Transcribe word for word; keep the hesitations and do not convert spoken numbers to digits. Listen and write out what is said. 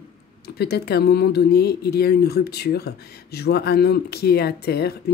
Peut-être qu'à un moment donné, il y a une rupture. Je vois un homme qui est à terre, une